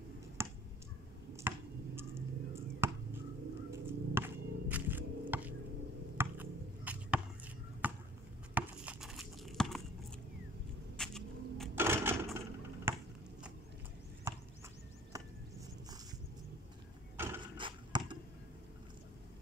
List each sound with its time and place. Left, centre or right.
0.4 s clicking: centre
1.5 s finger snapping: centre
2.0 s a sound: centre
11.0 s sewing machine: centre
14.3 s chop: centre
17.2 s a sound: centre